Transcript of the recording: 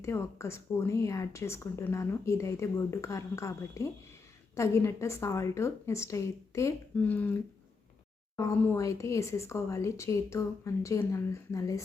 ఒక్క spoon add చేసుకుంటున్నాను. ఇదైతే బొడ్డు కారం కాబట్టి తగినట్టు సాల్ట్, నెక్స్ట్ అయితే వాము అయితే వేసేసుకోవాలి. చేతితో మంచిగా.